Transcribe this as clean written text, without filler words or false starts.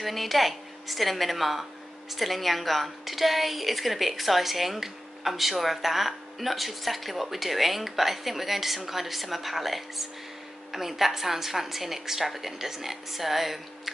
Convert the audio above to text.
To a new day, still in Myanmar, still in Yangon. Today is going to be exciting, I'm sure of that. Not sure exactly what we're doing, but I think we're going to some kind of summer palace. I mean, that sounds fancy and extravagant, doesn't it? So